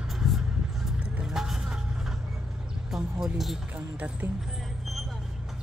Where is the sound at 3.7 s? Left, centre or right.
Right.